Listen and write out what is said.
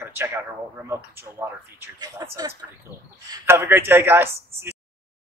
Gotta check out her remote control water feature though. That sounds pretty cool. Have a great day, guys. See you.